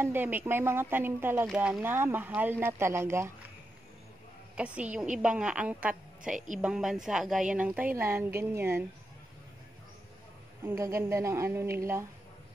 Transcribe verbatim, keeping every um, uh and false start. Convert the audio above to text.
Pandemic, may mga tanim talaga na mahal na talaga. Kasi yung iba nga angkat sa ibang bansa, gaya ng Thailand, ganyan. Ang gaganda ng ano nila.